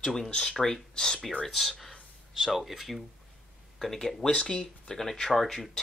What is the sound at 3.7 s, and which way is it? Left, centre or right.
Speech, centre.